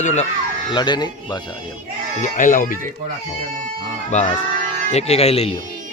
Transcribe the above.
લડે નહીં, બસ. હા, એમ. અહીં લાવો બીજો. બસ, એક એક અહીં લઈ લ્યો.